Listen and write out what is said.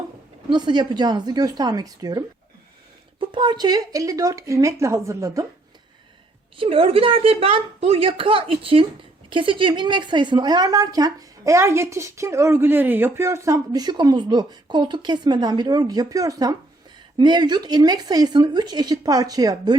Nasıl yapacağınızı göstermek istiyorum. Bu parçayı 54 ilmekle hazırladım. Şimdi örgülerde ben bu yaka için keseceğim ilmek sayısını ayarlarken eğer yetişkin örgüleri yapıyorsam, düşük omuzlu koltuk kesmeden bir örgü yapıyorsam mevcut ilmek sayısını 3 eşit parçaya